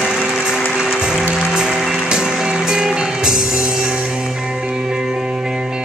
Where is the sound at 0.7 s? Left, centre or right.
Centre.